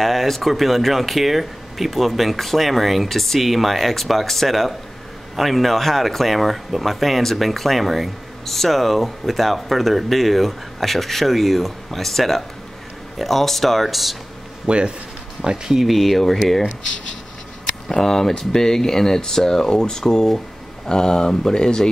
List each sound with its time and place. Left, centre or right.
0.0 s speech: centre
14.7 s speech: right
15.5 s speech: centre
15.8 s speech: centre
17.8 s speech: centre